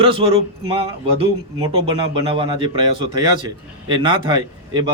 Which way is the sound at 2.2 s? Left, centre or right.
Centre.